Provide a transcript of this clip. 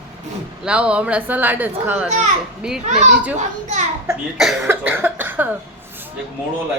લાવો, હમણાં સલાડ જ ખાવાનું છે. બીટ ને બીજું? બીટ લાવ્યો છો, એક મૂળો.